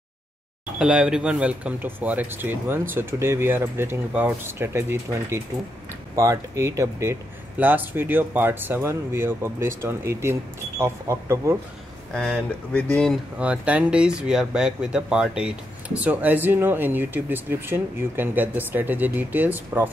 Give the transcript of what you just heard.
Hello everyone, welcome to Forex Trade One. So today we are updating about strategy 22 part 8 update. Last video part 7 we have published on 18th of October, and within 10 days we are back with the part 8. So as you know, in YouTube description you can get the strategy details, profit.